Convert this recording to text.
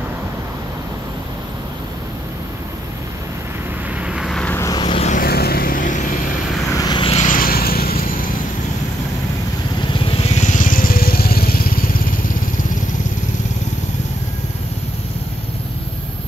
(no speech)